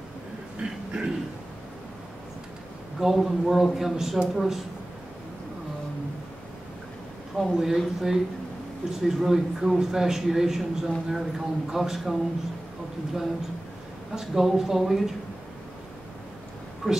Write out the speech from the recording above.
Golden World Chamaecyparis, probably 8 feet. It's these really cool fasciations on there. They call them coxcombs oftentimes. That's gold foliage.